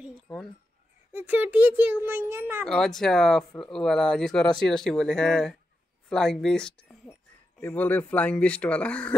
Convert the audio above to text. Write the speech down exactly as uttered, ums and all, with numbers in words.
कौन? छोटी सी मैया ना। अच्छा, वो वाला जिसको रस्सी रस्सी बोले हैं, फ्लाइंग बीस्ट। ये बोल रहे फ्लाइंग बीस्ट वाला।